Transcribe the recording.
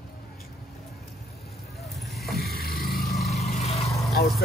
Out.